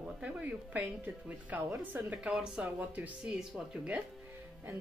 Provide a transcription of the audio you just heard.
Whatever you painted with colors, and the colors are what you see is what you get, and